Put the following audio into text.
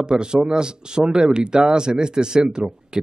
Personas son rehabilitadas en este centro, que